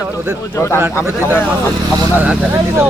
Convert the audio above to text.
আমি খাবো না।